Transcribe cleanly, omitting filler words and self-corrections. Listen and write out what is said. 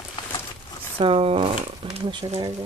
So, make sure I got everything.